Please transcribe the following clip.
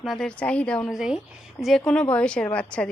আপনাদের চাহিদা অনুযায়ী যে কোনো বয়সের বাচ্চা।